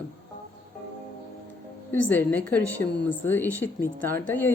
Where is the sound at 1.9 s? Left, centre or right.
Centre.